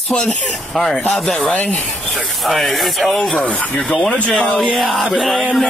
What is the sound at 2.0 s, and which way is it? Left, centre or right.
Speech, centre.